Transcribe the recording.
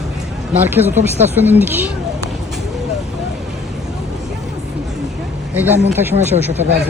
Merkez otobüs istasyonuna indik. Egen bunu taşımaya çalışıyor tabii.